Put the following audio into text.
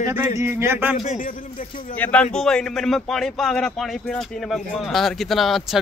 ये बैम्बू भाई, इनमें पानी पागरा, पानी पीना चाहिए बैम्बू। यार कितना अच्छा।